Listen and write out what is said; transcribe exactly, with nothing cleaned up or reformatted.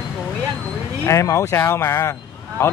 Em ổ sao mà.